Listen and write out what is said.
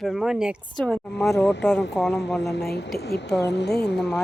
அப்புறமா நெக்ஸ்ட்டு வந்து அம்மா ரோட்டோரம் கோலம் போடலாம் நைட்டு. இப்போ வந்து இந்த மாதிரி.